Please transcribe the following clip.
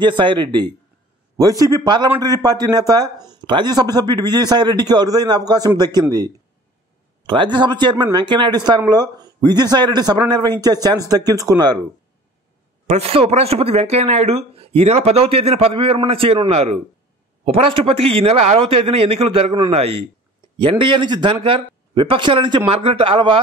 Vijayasai Reddy. YCP parliamentary party నేత, రాజ్యసభ సభ్యుడు విజయసాయిరెడ్డికి అరుదైన అవకాశం దక్కింది. రాజ్యసభ చైర్మన్ వెంకయ్యనాయుడు స్థానంలో విజయసాయిరెడ్డి సభను నిర్వహించే ఛాన్స్ దక్కించుకున్నారు. ప్రస్తుత ఉపరాష్ట్రపతి వెంకయ్యనాయుడు ఈ నెల 10వ తేదీన పదవీ విరమణ చేయనున్నారు. ఉపరాష్ట్రపతికి ఈ నెల 6వ తేదీన ఎన్నికలు జరగనున్నాయి. ఎన్డీఏ నుంచి ధన్కర్, విపక్షాల నుంచి మార్గరెట్ ఆల్వా.